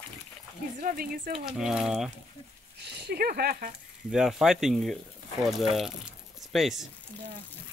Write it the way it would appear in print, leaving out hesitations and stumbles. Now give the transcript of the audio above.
He's rubbing himself on They are fighting for the space. Da.